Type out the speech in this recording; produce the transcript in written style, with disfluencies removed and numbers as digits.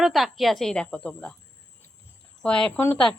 তাকিয়ে আছে, এই দেখো তোমরা, ও এখনও তাকিয়ে।